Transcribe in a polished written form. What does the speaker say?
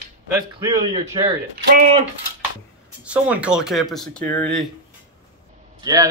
That's clearly your chariot. Wrong! Someone call campus security. Yeah,